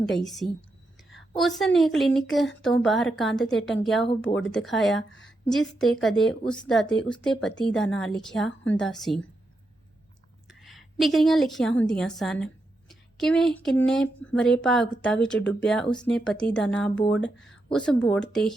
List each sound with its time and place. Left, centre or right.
0.2 s speech: centre
4.0 s speech: centre
4.4 s speech: centre
10.5 s a woman's voice: centre